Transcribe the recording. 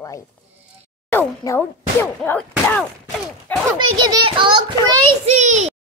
Life. No, no, no, no, no. You're making it all crazy.